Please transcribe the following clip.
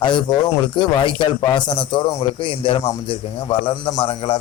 அது போக உங்களுக்கு வாய்க்கால் பாசனத்தோடு உங்களுக்கு இந்த இடம் அமைஞ்சிருக்குங்க. வளர்ந்த மரங்களாக.